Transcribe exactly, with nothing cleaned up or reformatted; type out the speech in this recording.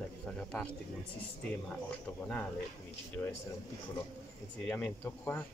Che faceva parte di un sistema ortogonale, quindi ci deve essere un piccolo insediamento qua.